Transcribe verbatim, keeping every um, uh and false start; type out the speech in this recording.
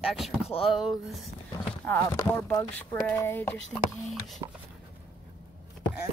Extra clothes, uh, more bug spray just in case. And